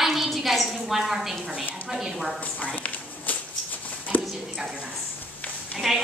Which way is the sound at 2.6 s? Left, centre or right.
Left.